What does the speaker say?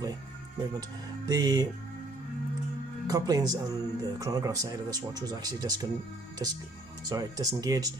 Movement. The couplings and the chronograph side of this watch was actually disengaged.